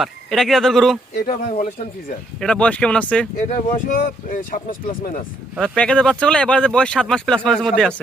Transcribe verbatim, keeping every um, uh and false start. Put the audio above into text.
এটা কি জাতের গরু? এটা ভাই হলস্টাইন ফ্রিজিয়ান। এটা বয়স কেমন আছে? এটার বয়সও সাত মাস প্লাস মাইনাস। প্যাকেজের বাচ্চাগুলো এবারে বয়স সাত মাস প্লাস মাইনাসের মধ্যে আছে।